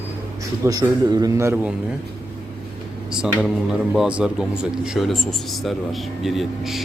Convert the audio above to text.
Şurada şöyle ürünler bulunuyor. Sanırım bunların bazıları domuz etli. Şöyle sosisler var. 1.70.